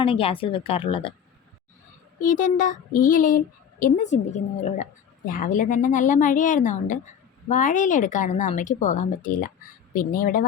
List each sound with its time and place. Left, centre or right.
0.0 s a woman's voice: centre
2.2 s a woman's voice: left